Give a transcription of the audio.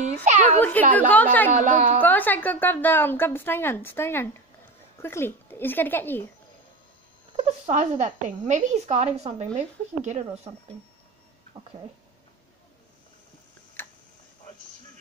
House. Go outside, go outside, go grab the stun gun, stun gun. Quickly, he's gonna get you. Look at the size of that thing. Maybe he's guarding something. Maybe we can get it or something. Okay.